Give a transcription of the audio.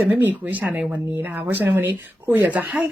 จะไม่มีครูวิชาในวันนี้นะคะ เพราะฉะนั้นวันนี้ครูอยากจะให้